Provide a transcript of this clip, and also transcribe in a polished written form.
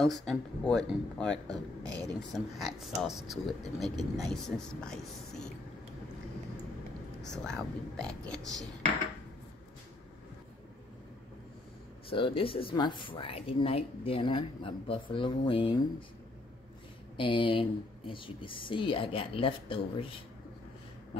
Most important part of adding some hot sauce to it to make it nice and spicy. So I'll be back at you. So this is my Friday night dinner, my buffalo wings. And as you can see, I got leftovers. My